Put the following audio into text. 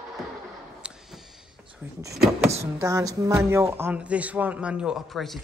So we can just drop this one down. It's manual on this one, manual operated.